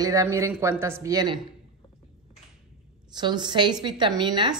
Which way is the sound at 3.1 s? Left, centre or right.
Centre.